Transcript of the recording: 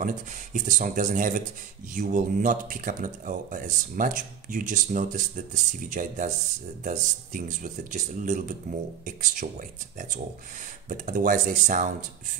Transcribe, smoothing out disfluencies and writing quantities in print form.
On it. If the song doesn't have it, you will not pick up on it as much. You just notice that the CVJ does things with it just a little bit more extra weight. That's all. But otherwise, they sound